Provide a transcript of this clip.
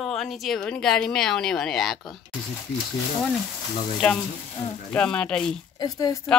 अनि जे भए पनि गाडीमै आउने भनेर आएको। पिसेर लगाइदिन्छ। टमाटर। यस्तो यस्तो।